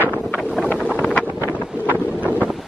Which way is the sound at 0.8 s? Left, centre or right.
Right.